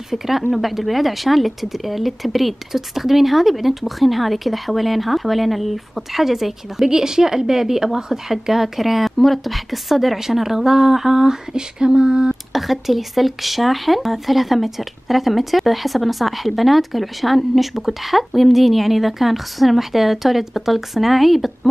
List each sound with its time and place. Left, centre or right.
0.5 s a woman's voice: centre; by 12.4 s right
12.5 s speech: centre